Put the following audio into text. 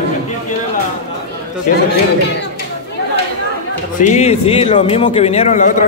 Sí, eso quiere. Sí, lo mismo que vinieron la otra vez.